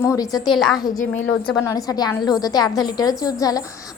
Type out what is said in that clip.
मोहरीचं तेल आहे जे मी लोणचं बनवण्यासाठी आणलं होतं, ते अर्धा लिटरच यूज झालं.